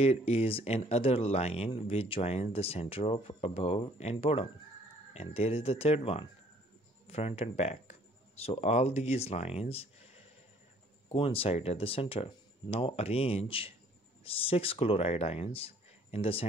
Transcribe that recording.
There is another line which joins the center of above and bottom, and there is the third one, front and back. So all these lines coincide at the center. Now arrange 6 chloride ions in the center.